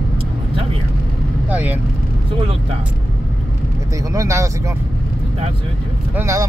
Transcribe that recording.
Está bien. Está bien. Solo está. Este dijo, no es nada, señor. No es nada.